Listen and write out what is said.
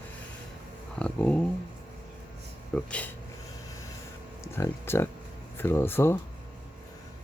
하고 이렇게 살짝 들어서.